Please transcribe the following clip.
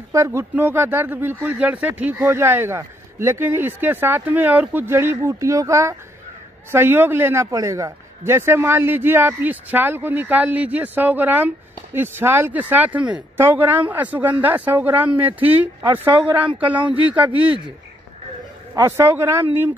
पर घुटनों का दर्द बिल्कुल जड़ से ठीक हो जाएगा। लेकिन इसके साथ में और कुछ जड़ी बूटियों का सहयोग लेना पड़ेगा। जैसे मान लीजिए आप इस छाल को निकाल लीजिए 100 ग्राम, इस छाल के साथ में 100 ग्राम अश्वगंधा, 100 ग्राम मेथी और 100 ग्राम कलौंजी का बीज और 100 ग्राम नीम।